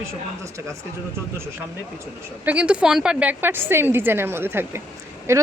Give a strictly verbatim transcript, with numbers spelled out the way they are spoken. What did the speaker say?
পঞ্চাশ টাকা, আজকের জন্য চোদ্দশো, সামনে পিছনে সব। এটা কিন্তু front part back part same ডিজাইনের মধ্যে থাকবে। এটা।